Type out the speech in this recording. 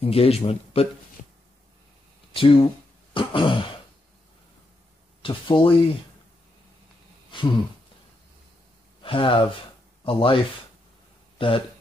engagement, but to fully have a life that